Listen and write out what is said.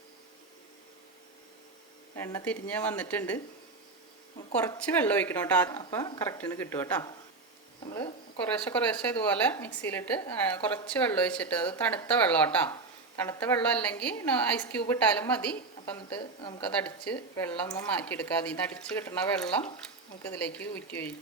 എണ്ണ തിരിഞ്ഞ് വന്നിട്ടുണ്ട്. കുറച്ച് വെള്ളം ഒഴിക്കണം കേട്ടോ, അപ്പോൾ കറക്റ്റിന് കിട്ടും കേട്ടോ. നമ്മൾ കുറേശ്ശെ കുറേശ്ശെ ഇതുപോലെ മിക്സിയിലിട്ട് കുറച്ച് വെള്ളം ഒഴിച്ചിട്ട്, അത് തണുത്ത വെള്ളം കേട്ടോ. തണുത്ത വെള്ളം അല്ലെങ്കിൽ ഐസ് ക്യൂബ് ഇട്ടാലും മതി. അപ്പം എന്നിട്ട് നമുക്കതടിച്ച് വെള്ളം ഒന്ന് മാറ്റിയെടുക്കാം. അതിൽ നിന്ന് അടിച്ച് കിട്ടുന്ന വെള്ളം നമുക്കിതിലേക്ക് ഊറ്റി ഒഴിക്കാം.